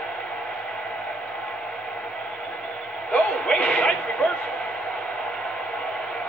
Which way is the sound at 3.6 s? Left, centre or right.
Left.